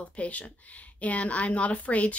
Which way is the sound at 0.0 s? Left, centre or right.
Left.